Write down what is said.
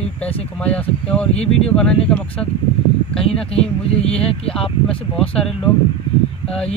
पैसे कमाए जा सकते हैं। और ये वीडियो बनाने का मकसद कहीं ना कहीं मुझे ये है कि आप में से बहुत सारे लोग ये।